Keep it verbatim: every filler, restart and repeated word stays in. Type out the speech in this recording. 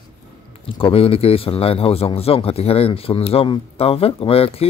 Communication line ho zawng zawng kha ti hian a inthlun zawm ta vek mai a khi.